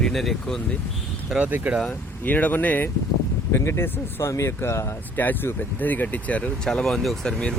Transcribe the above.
Greenery ఎక్కువ ఉంది. తర్వాత ఇక్కడ ఈనడమనే వెంకటేశ్వర స్వామి యొక్క స్టాచ్యూ పెద్దది కట్టించారు, చాలా బాగుంది. ఒకసారి మీరు.